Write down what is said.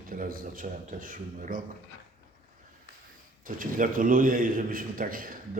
Teraz zacząłem też siódmy rok. To Ci gratuluję i żebyśmy tak.